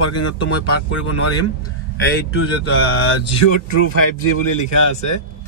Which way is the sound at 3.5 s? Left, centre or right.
Left.